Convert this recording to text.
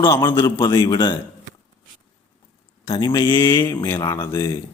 அமர்ந்திருப்பதை விட தனிமையே மேலானது.